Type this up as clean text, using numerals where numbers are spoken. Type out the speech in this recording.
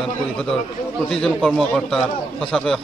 পৰিষদৰ প্ৰতিজন কৰ্মকৰ্তা সঁচাকৈ।